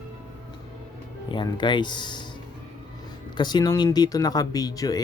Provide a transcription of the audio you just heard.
Yan guys. Kasi nung hindi to naka-video.